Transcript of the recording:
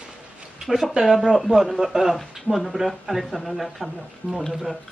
Jag köpte jag månabröd. Alexander lät kalla månabröd.